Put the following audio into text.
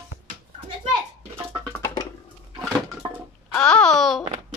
Komm jetzt mit. Oh.